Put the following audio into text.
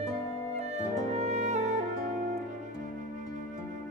(no speech)